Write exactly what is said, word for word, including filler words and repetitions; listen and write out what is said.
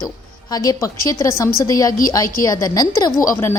ಹಾಗೆ ಪಕ್ಷೇತರ ಸಂಸದೆಯಾಗಿ ಆಯ್ಕೆಯಾದ ನಂತರವೂ ಅವರನ್ನು.